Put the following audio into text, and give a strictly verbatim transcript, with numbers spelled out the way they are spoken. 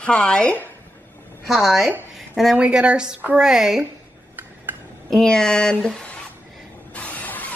Hi, hi. And then we get our spray and